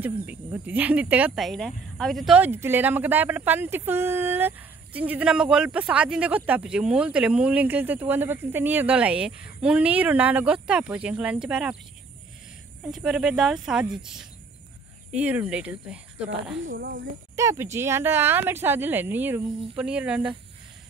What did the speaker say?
ಗೊತ್ತಿದೆ ನಿತ್ತೆ ಗೊತ್ತಾಯಿದೆ ಅವಿತು ತೋಜಿತ್ತಿಲ್ಲ ನಮಗೆ ದಾಯಪಂಡ ಪಂತಿ ಫುಲ್ ಚಿಂಚಿದ್ದು ನಮಗೆ ಅಲ್ಪ ಸಾದಿಂದ ಗೊತ್ತಾಪುಜಿ ಮೂಲ್ತುಲೆ ಮೂಲು ಎಂಕ್ಲಿತ ತೂವಂದ ಬತ್ತಂತೆ ನೀರು ದೊಲಯಿ ಮೂಲು ನೀರು ನಾನು ಗೊತ್ತಾಪುಜಿ ಎಂಕ್ಲ ಅಂಚೆ ಬರ ಆಪುಜಿ ಅಂಚೆ ಬರ ಬೆದ್ದಾಳು ಸಾಧಿಜಿ ನೀರುಂಡು ಇಟ್ಟು ತುಪಾರ ಗೊತ್ತಾಪುಜಿ ಅಂಡ ಆಮೇಲೆ ಸಾದಿಲ್ಲ ನೀರು ನೀರು ಅಂಡ.